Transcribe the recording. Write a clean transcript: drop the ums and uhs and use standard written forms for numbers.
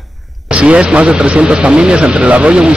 Así es, más de 300 familias entre el arroyo.